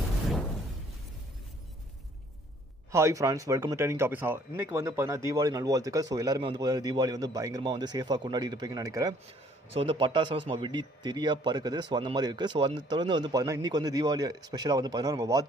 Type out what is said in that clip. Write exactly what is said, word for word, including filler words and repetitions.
Hi friends, welcome to trending topics. இன்றைக்கி வந்து பார்த்தீங்கன்னா தீபாவளி நல்வாழ்த்துக்கள். ஸோ எல்லாருமே வந்து பார்த்தீங்கன்னா தீபாவளி வந்து பயங்கரமாக வந்து சேஃபாக கொண்டாடி இருப்பீங்கன்னு நினைக்கிறேன். ஸோ வந்து பட்டாசு சும்மா வெடி தெரியா பறக்குது. ஸோ அந்த மாதிரி இருக்குது. ஸோ அந்த தொடர்ந்து வந்து பார்த்தீங்கன்னா இன்றைக்கி வந்து தீபாவளி ஸ்பெஷலாக வந்து பார்த்தீங்கன்னா நம்ம வாத்.